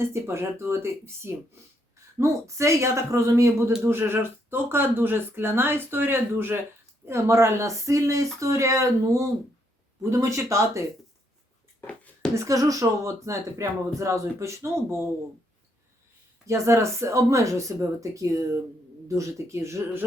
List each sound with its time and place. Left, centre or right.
0.0 s speech: right
3.8 s speech: right
12.3 s speech: right
16.5 s speech: right